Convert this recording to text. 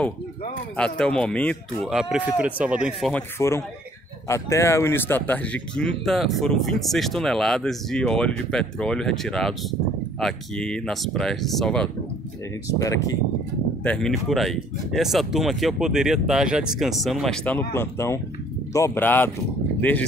Até o momento, a Prefeitura de Salvador informa que foram, até o início da tarde de quinta, foram 26 toneladas de óleo de petróleo retirados aqui nas praias de Salvador. E a gente espera que termine por aí. Essa turma aqui eu poderia estar já descansando, mas está no plantão dobrado desde